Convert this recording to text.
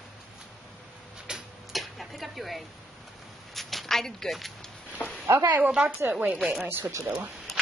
Now pick up your egg. I did good. Okay, we're about to... Wait, let me switch it over.